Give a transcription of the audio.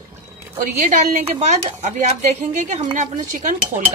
और ये डालने के बाद अभी आप देखेंगे कि हमने अपना चिकन खोल।